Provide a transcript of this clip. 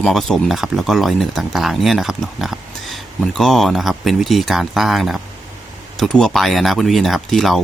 มาผสมนะครับ แล้วก็รอยเหนอะต่างๆเนี่ยนะครับเนาะนะครับ มันก็นะครับเป็นวิธีการสร้างนะครับ ทั่วๆไปนะเพื่อนๆนะครับ ที่เรา